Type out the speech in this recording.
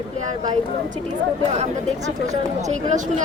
Player বা এগুলো হচ্ছে টি স্পোর্টে আমরা দেখছি প্রচারণা হচ্ছে, এগুলো শুনে।